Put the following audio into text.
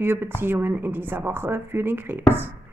Für Beziehungen in dieser Woche für den Krebs.